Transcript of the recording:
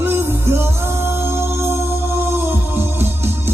ลืมเขา